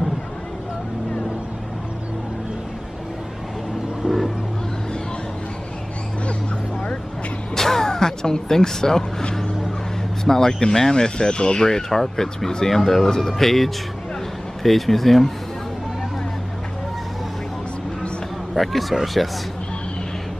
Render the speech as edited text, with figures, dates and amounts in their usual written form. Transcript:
I don't think so. It's not like the mammoth at the La Brea Tar Pits Museum, though. Was it the Page? Page Museum? Brachiosaurus, yes.